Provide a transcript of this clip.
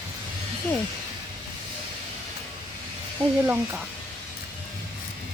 এই যে লঙ্কা।